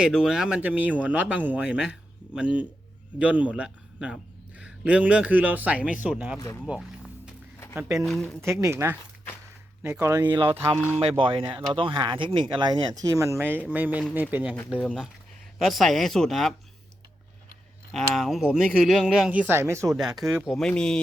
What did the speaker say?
ดูนะครับ มันจะมีหัวน็อตบางหัวเห็นไหมมันย่นหมดแล้วนะครับ เรื่องคือเราใส่ไม่สุดนะครับ เดี๋ยวผมบอก มันเป็นเทคนิคนะ ในกรณีเราทำบ่อยๆเนี่ย เราต้องหาเทคนิคอะไรเนี่ยที่มันไม่เป็นอย่างเดิมนะ ก็ใส่ให้สุดนะครับ ของผมนี่คือเรื่องที่ใส่ไม่สุดเนี่ยคือผมไม่มี